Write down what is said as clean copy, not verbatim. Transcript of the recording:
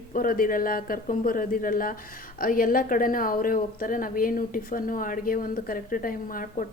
ಬರೋದಿರಲ್ಲ, ಕರ್ಕೊಂಬರೋದಿರಲ್ಲ, ಎಲ್ಲ ಕಡೆಯೂ ಅವರೇ ಹೋಗ್ತಾರೆ. ನಾವೇನು ಟಿಫನ್ನು ಅಡುಗೆ ಒಂದು ಕರೆಕ್ಟ್ ಟೈಮ್ ಮಾಡಿಕೊಟ್ರೆ.